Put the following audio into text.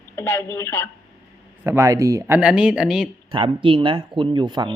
สบายดีค่ะ สบายดี อันนี้ถามจริงนะ คุณอยู่ฝั่ง